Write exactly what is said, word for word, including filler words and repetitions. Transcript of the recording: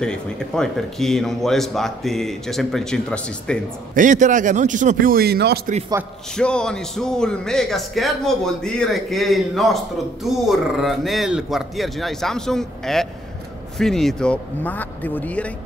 Telefoni. E poi per chi non vuole sbatti c'è sempre il centro assistenza. E niente raga, non ci sono più i nostri faccioni sul mega schermo, vuol dire che il nostro tour nel quartier generale di Samsung è finito, ma devo dire